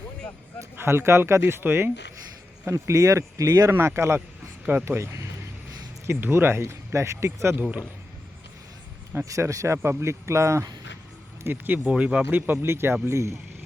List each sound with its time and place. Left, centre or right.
0.8 s speech: right
2.6 s speech: right
3.7 s speech: right
7.5 s speech: right
9.2 s speech: right
11.4 s speech: right
12.3 s speech: right